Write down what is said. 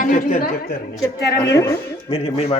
చెప్తారు. చెప్తారా మీరు? మీరు.